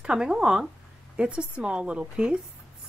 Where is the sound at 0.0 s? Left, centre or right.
Centre.